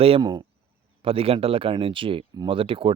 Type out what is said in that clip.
ఉదయము 10 గంటల కాడి నుంచి మొదటి.